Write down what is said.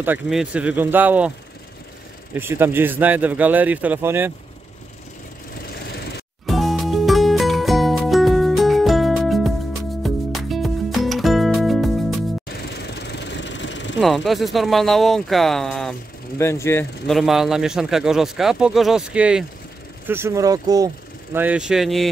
Tak mniej więcej wyglądało. Jeśli tam gdzieś znajdę w galerii, w telefonie. No, to jest normalna łąka. Będzie normalna mieszanka gorzowska. A po gorzowskiej w przyszłym roku na jesieni.